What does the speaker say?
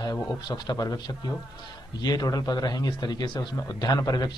वो उप स्वच्छता पर्यवेक्षक की हो। ये टोटल पद रहेंगे इस तरीके से। उसमें उद्यान पर्यवेक्षक।